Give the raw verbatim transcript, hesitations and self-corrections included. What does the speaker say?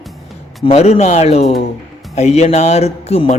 மறுநாளோ ஐயனாருக்கு.